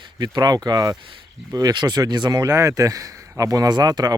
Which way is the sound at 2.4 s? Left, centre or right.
Right.